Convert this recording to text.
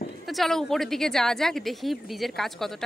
তো চলো উপরের দিকে যাওয়া যাক, দেখি ব্রিজের কাজ কতটা।